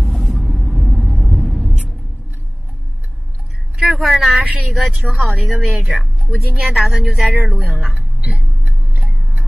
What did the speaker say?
这块呢是一个挺好的一个位置，我今天打算就在这儿露营了。